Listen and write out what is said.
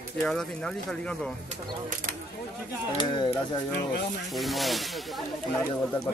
Llegar a la final y salir campeón. Gracias a Dios pudimos ganar de vuelta el partido.